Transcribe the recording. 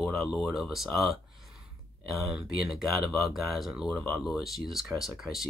Lord, our Lord of us all, being the God of all gods and Lord of our Lords, Jesus Christ, our Christ.